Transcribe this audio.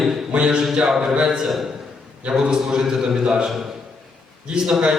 Моє життя обірветься, я буду служити тобі далі. Дійсно, хай.